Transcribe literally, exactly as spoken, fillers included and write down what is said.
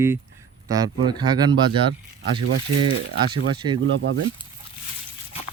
তারপরে খাগান বাজার, আশেপাশে আশেপাশে এগুলো পাবেন।